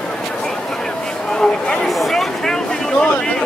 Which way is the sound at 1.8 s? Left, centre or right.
Centre.